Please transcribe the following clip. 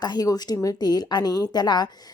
काही गोष्टी मिळतील आणि त्याला.